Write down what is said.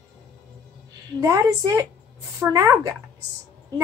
That is it for now, guys.